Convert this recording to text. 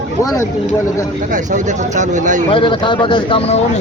बोला तुम्ही, बोला. काय सौद्याचं चालू आहे लाईव्ह. काय बघायचं काम नाही.